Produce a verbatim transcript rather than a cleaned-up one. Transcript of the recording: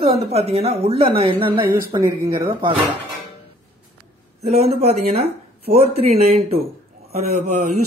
வந்து பார்த்தீங்கன்னா உள்ள நான் என்னென்ன யூஸ் பண்ணியிருக்கேங்கிறத பார்க்கலாம். இதில் வந்து பார்த்தீங்கன்னா four three nine two ஒரு யூஸ்.